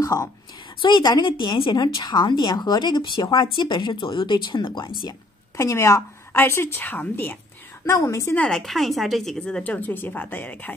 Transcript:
横，所以咱这个点写成长点和这个撇画基本是左右对称的关系，看见没有？哎，是长点。那我们现在来看一下这几个字的正确写法，大家来看。